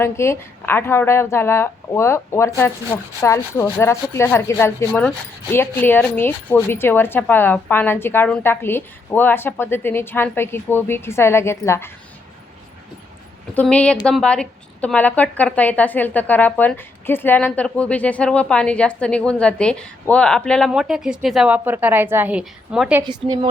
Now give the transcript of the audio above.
की आठवडा झाला व वरचा साल जरा सुकल्यासारखी झाली, म्हणून एक लेअर मी कोबीचे वरच्या पानांची काढून टाकली व अशा पद्धतीने छानपैकी कोबी खिसायला घेतला. तुम्ही एकदम बारीक तुम्हाला कट करता येत असेल तर करा, पण खिसल्यानंतर कोबीचे सर्व पाणी जास्त निघून जाते व आपल्याला मोठ्या खिसणीचा वापर करायचा आहे. मोठ्या खिसणीमुळे.